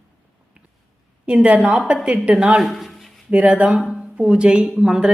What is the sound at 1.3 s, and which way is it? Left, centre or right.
A woman's voice, right.